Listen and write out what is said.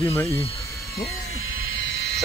I no.